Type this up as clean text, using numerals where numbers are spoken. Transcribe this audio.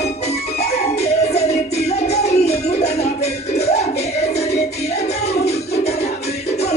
కేసరి తిలకం నుదుటన పెట్టు. కేసరి తిలకం నుదుటన పెట్టు.